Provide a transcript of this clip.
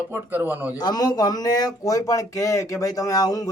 Support કરવાનો છે. અમુક અમને કોઈ પણ કહે કે ભાઈ, તમે આ હું.